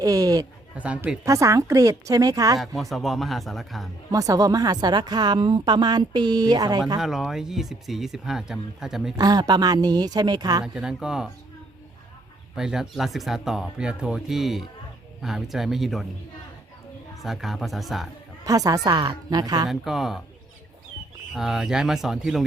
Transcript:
เอก ภาษาอังกฤษ ภาษาอังกฤษใช่ไหมคะ จากมศวมหาสารคาม มสวมหาสารคามประมาณปีอะไรคะ 2524 25ถ้าจำไม่ผิด ประมาณนี้ใช่ไหมคะ หลังจากนั้นก็ไปลาศึกษาต่อปริญญาโทที่มหาวิทยาลัยมหิดล สาขาภาษาศาสตร์ครับ ภาษาศาสตร์นะคะ หลังจากนั้นก็ย้ายมาสอนที่โรง